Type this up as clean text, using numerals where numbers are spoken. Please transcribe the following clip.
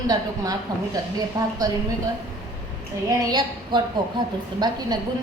ગુંદા ટૂંકમાં આખા મૂક્યા, બે ભાગ કરીને મૂક્યા, તો એણે એક કટકો ખાધો છે, બાકીના ગુંદા.